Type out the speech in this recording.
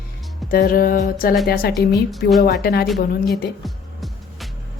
तर चला, त्यासाठी मी पिवळं वाटण आधी बनवून घेते.